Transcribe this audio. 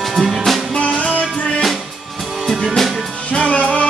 When you dig my grave, could you make it shallow?